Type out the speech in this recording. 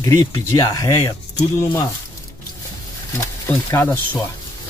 Gripe, diarreia, tudo numa pancada só.